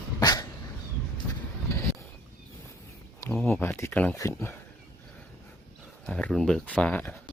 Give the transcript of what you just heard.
โอ้พระอาทิตย์กำลังขึ้น อรุณเบิกฟ้า